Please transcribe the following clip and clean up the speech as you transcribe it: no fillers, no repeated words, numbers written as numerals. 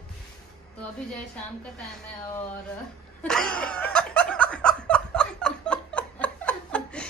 तो अभी जो है शाम का टाइम है और।